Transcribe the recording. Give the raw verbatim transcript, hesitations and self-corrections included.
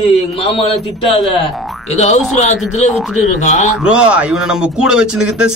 எங்க மாமாலாம் திட்டாத, ஏதோ அவசர ஆத்திரத்துல வித்துட்டு இருக்கான். ப்ரோ இவனை நம்ம கூட வச்சுன்னு.